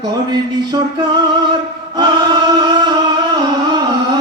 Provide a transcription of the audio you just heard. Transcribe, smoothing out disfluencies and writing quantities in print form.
করেনি সরকার।